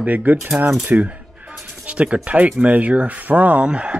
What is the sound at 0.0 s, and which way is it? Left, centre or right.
Coin, right.